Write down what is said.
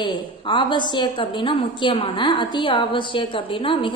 ஆவசியக் அப்படின்னா முக்கியமான, அதி ஆவசியக் அப்படின்னா மிக.